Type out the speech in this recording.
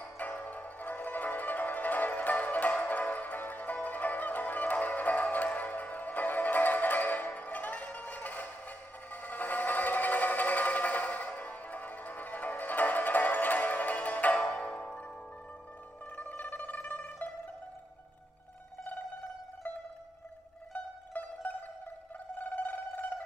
(no speech)